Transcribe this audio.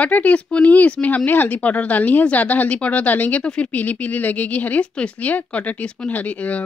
1/4 teaspoon ही इसमें हमने हल्दी पाउडर डालनी है। ज़्यादा हल्दी पाउडर डालेंगे तो फिर पीली पीली लगेगी हरीस, तो इसलिए 1/4 टीस्पून हरी।